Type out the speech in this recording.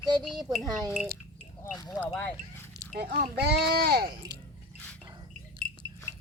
ใจดีเพิ่นให้ อ้อมหัวไว้ ให้อ้อมแบ้